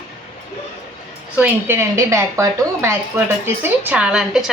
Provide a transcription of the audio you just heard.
So ఇంతేనండి back part. Back part వచ్చేసి చాలా అంటే.